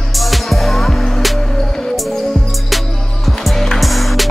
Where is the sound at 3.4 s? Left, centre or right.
Centre.